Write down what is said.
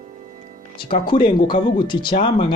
Kikakurenga ukavuga uti icyampa.